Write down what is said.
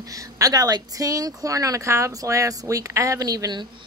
I got like 10 corn on the cobs last week. I haven't even